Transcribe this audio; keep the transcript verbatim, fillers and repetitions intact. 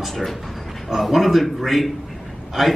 Uh, one of the great, I